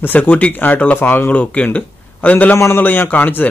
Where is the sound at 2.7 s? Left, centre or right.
Left.